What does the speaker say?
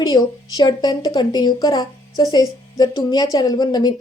Video शेवटपर्यंत continue करा. तसेच जर तुम्ही या चॅनलवर नवीन